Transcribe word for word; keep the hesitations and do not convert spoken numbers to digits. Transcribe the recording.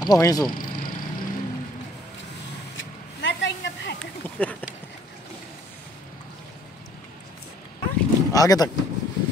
वहीं सो। मैं तो इनका आगे तक।